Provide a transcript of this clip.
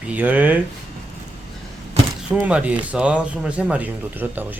20마리에서 23마리 정도 들었다고.